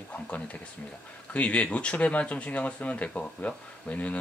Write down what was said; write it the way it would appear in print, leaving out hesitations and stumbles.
관건이 되겠습니다. 그 이외에 노출에만 좀 신경을 쓰면 될 것 같고요. 메뉴는.